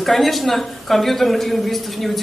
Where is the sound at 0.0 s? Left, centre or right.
Centre.